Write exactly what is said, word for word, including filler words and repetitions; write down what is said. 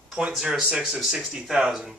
point zero six of sixty thousand.